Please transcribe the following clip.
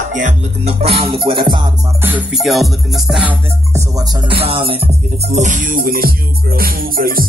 Yeah, I'm looking around, look what I found in my peripheral, looking astounding. So I turn around and get a full view, and it's you, girl, ooh, girl, you.